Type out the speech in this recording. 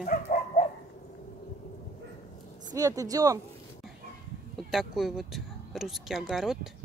Свет, идем. Вот такой вот русский огород.